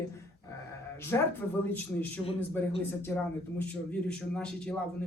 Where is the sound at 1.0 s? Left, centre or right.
Centre.